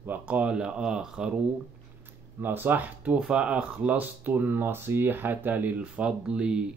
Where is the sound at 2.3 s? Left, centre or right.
Right; by 6.6 s centre.